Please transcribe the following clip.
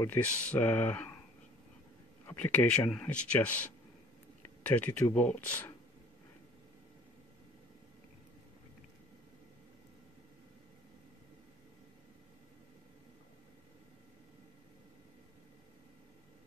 For this application, it's just 32 volts.